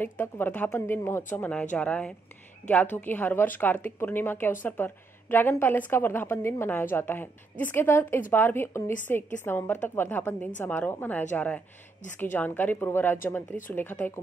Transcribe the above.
तक वर्धापन दिन महोत्सव मनाया जा रहा है। ज्ञात हो कि हर वर्ष कार्तिक पूर्णिमा के अवसर पर ड्रैगन पैलेस का वर्धापन दिन मनाया जाता है, जिसके तहत इस बार भी 19 से 21 नवंबर तक वर्धापन दिन समारोह मनाया जा रहा है, जिसकी जानकारी पूर्व राज्य मंत्री सुलेखाताई।